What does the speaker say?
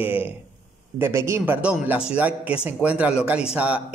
De Pekín, perdón, la ciudad que se encuentra localizada